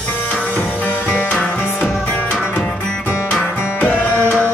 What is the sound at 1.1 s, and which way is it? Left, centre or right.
Music, centre.